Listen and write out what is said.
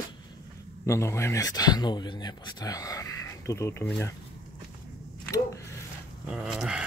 На новое место. Новое, вернее, поставил. Тут вот у меня.